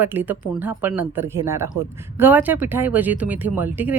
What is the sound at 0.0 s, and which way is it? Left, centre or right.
Speech, centre.